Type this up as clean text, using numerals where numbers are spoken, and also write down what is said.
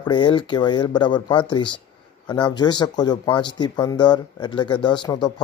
આપણે એલ કહેવાય, એલ બરાબર 35. અને આપ જોઈ શકો છો 5થી 15 એટલે કે 10નો તફાવત.